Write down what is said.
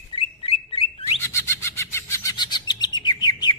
(no speech)